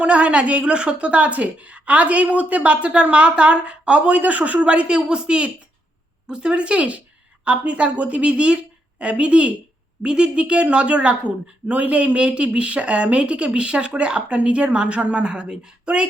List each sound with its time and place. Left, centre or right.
0.0 s a woman's voice: right